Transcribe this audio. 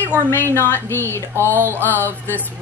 Or may not need all of this